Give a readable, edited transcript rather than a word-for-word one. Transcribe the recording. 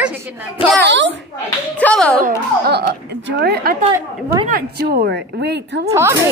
Yes. Tubbo. George? I thought, why not George? Wait, Tubbo. Tommy.